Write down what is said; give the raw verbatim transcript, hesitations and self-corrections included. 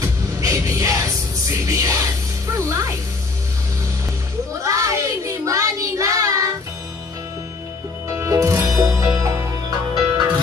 A B S C B N. For life. Putahe ni Manny na!